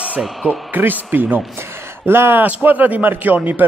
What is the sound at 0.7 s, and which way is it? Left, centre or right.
Speech, right.